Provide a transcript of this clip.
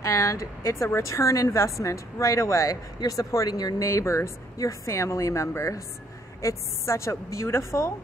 And it's a return investment right away. You're supporting your neighbors, your family members. It's such a beautiful,